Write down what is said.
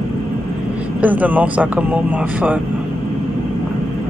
This is the most I could move my foot.